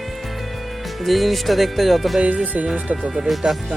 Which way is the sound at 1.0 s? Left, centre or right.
Centre.